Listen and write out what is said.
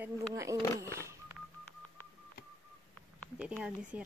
Dan bunga ini nanti tinggal disiram.